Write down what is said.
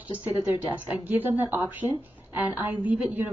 Just sit at their desk. I give them that option and I leave it.